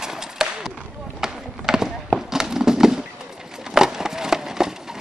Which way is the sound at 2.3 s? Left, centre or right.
Centre.